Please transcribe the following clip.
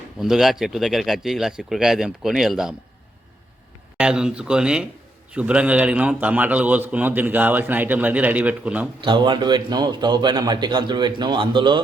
ముందుగా చెట్టు దగ్గరికి వచ్చి ఇలా చిక్కుడుకాయ తెంపుకొని వెళ్దాము. ఉంచుకొని శుభ్రంగా కడిగినాం, టమాటాలు కోసుకున్నాం. దీనికి కావాల్సిన ఐటెంలు అన్నీ రెడీ పెట్టుకున్నాం. స్టవ్ అంటూ పెట్టినాం. స్టవ్ పైన మట్టి కంచుడు పెట్టినాం. అందులో.